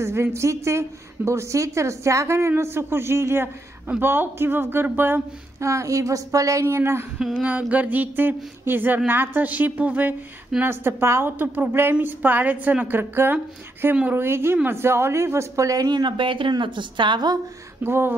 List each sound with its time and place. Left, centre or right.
0.0 s a woman's voice: right
5.6 s speech: right
6.6 s a woman's voice: right
7.2 s a sound: centre
7.4 s speech: centre; by 17.4 s right
17.8 s a woman's voice: right